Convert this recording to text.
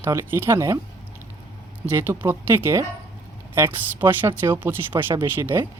তাহলে এখানে যেহেতু প্রত্যেকে এক্স পয়সার চেয়েও 25 পয়সা বেশি দেয়,